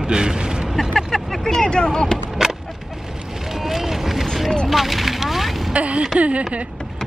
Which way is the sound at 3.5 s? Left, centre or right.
Centre.